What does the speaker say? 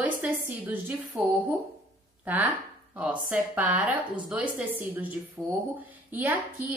Dois tecidos de forro, tá? Ó, separa os dois tecidos de forro e aqui,